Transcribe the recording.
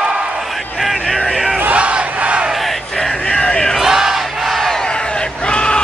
I can't hear you! They can't hear you! Where are they from?